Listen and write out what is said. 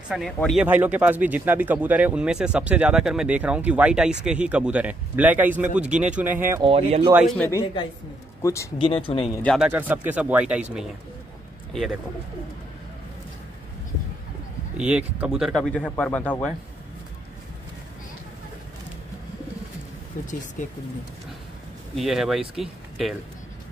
है। और ये भाई लोग के पास भी जितना भी कबूतर है उनमें से सबसे ज़्यादा कर मैं देख रहा हूँ कि वाइट आइस के ही कबूतर हैं। ब्लैक आइस में कुछ गिने चुने हैं और येलो आइस में भी कुछ गिने चुने ही हैं, ज़्यादातर सबके सब वाइट आइस में ही हैं। ये देखो, ये कबूतर का भी जो है पर बंधा हुआ है, कुछ इसके कुछ। ये है भाई इसकी टेल।